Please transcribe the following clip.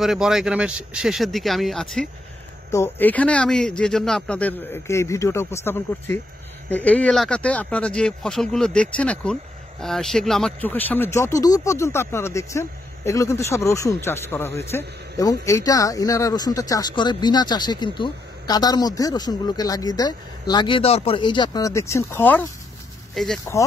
এবারে বড়াইগ্রামের শেষের দিকে আমি আছি। তো এখানে আমি যে জন্য আপনাদেরকে এই ভিডিওটা উপস্থাপন করছি, এই এলাকাতে আপনারা যে ফসলগুলো দেখছেন এখন, সেগুলো আমার চোখের সামনে যত দূর পর্যন্ত আপনারা দেখছেন এগুলো কিন্তু সব রসুন চাষ করা হয়েছে। এবং এইটা এনারা রসুনটা চাষ করে বিনা চাষে, কিন্তু কাদার মধ্যে রসুনগুলোকে লাগিয়ে দেয়। লাগিয়ে দেওয়ার পর এই যে আপনারা দেখছেন খড়, এই যে খড়।